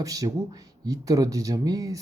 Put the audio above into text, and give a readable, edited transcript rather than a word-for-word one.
값이고 이 떨어진 지점이.